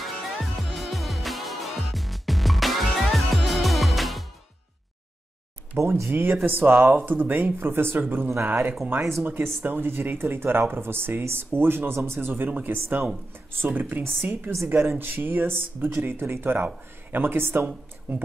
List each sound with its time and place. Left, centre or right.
0.0 s music: centre
5.8 s speech: right